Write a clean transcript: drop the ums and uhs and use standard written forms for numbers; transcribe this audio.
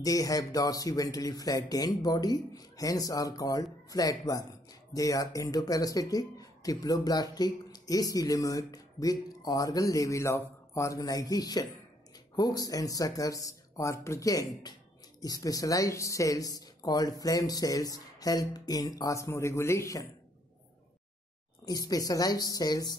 They have dorsiventrally flattened body, hence are called flatworm. They are endoparasitic, triploblastic, acoelomate with organ level of organization. Hooks and suckers are present. Specialized cells called flame cells help in osmoregulation. Specialized cells